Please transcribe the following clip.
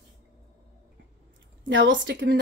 Now we'll stick them in the